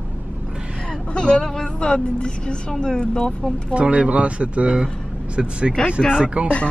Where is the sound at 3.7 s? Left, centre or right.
Right.